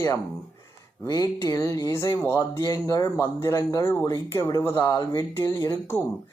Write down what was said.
வீட்டில் இசை வாத்தியங்கள் மந்திரங்கள் ஒலிக்க விடுவதால் வீட்டில் இருக்கும்.